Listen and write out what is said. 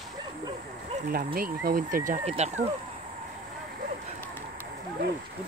Lamig. Naka-winter jacket ako.